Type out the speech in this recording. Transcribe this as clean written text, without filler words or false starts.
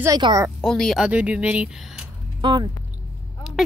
He's like our only other Doumini.